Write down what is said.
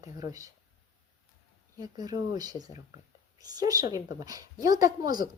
Гроші. Як гроші заробити. Все, що він думає. В нього так мозок.